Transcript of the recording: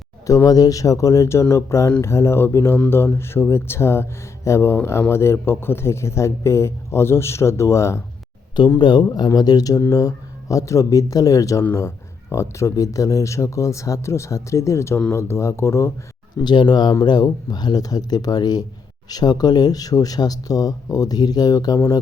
তোমাদের সকলের জন্য প্রাণ ঢালা অভিনন্দন, শুভেচ্ছা এবং আমাদের পক্ষ থেকে থাকবে অজস্র দোয়া। তোমরাও আমাদের জন্য, অত্র বিদ্যালয়ের জন্য, অত্র বিদ্যালয়ের সকল ছাত্র ছাত্রীদের জন্য দোয়া করো, যেন আমরাও ভালো থাকতে পারি। সকলের সুস্বাস্থ্য ও দীর্ঘায়ু কামনা।